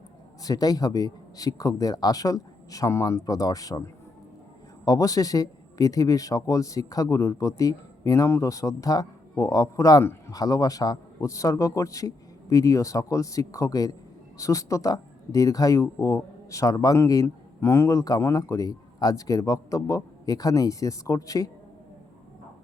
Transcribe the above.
সেটাই হবে শিক্ষকদের আসল সম্মান প্রদর্শন। অবশেষে পৃথিবীর সকল শিক্ষাগুরুর প্রতি বিনম্র শ্রদ্ধা ও অফুরান ভালোবাসা উৎসর্গ করছি। প্রিয় সকল শিক্ষকের সুস্থতা, দীর্ঘায়ু ও সর্বাঙ্গীন মঙ্গল কামনা করে আজকের বক্তব্য এখানেই শেষ করছি।